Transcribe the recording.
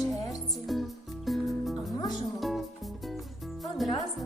Черзі. А можемо одразу.